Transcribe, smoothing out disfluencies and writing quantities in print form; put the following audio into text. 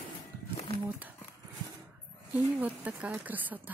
Вот. И вот такая красота.